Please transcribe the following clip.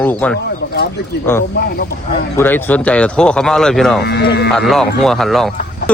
ลูกมัน ผู้ใดสนใจก็โทรเข้ามาเลยพี่น้องหันล่องหัวหันล่อง